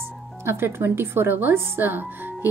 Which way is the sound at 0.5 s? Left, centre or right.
Right.